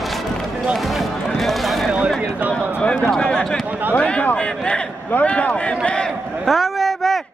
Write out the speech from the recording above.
兩球，兩球，兩球。 MVP。